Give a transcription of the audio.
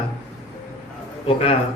ఒక.